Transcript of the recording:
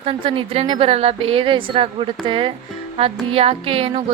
ಅಂತೂ ನಿದ್ರೆನೇ ಬರಲ್ಲ, ಬೇಗ ಎಚ್ಚರಾಗ್ಬಿಡುತ್ತೆ. ಅದು ಯಾಕೆ ಏನೋ.